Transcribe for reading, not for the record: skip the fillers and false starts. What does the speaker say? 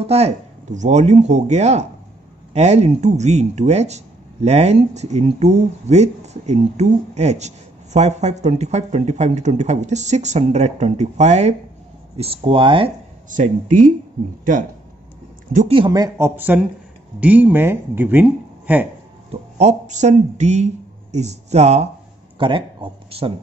होता है? तो वॉल्यूम हो गया L into V into H, length into width into H। 5 5 25, 25 into 25 होते हैं 625 स्क्वायर सेंटीमीटर, जो कि हमें ऑप्शन डी में गिवन है। तो option D is the correct option.